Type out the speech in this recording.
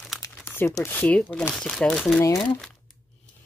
Super cute. We're going to stick those in there.